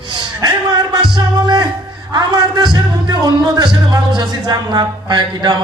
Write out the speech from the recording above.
এবার বাদশা বলে, আমার দেশের মধ্যে অন্য দেশের মানুষ আছে জান্নাত পায় কিটা?